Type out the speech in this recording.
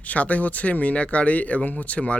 সাথে হচ্ছে মিনাকারি এবং হচ্ছে।